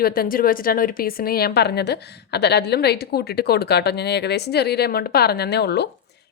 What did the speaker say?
25 രൂപ വെച്ചിട്ടാണ് ഒരു പീസിന് ഞാൻ പറഞ്ഞത്. അതിലും റേറ്റ് കൂട്ടിയിട്ട് കൊടുക്കാം കേട്ടോ. ഞാൻ ഏകദേശം ചെറിയൊരു എമൗണ്ട് പറഞ്ഞതേ ഉള്ളൂ.